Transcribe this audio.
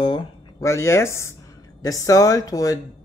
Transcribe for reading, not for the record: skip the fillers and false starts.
Well, yes, the salt would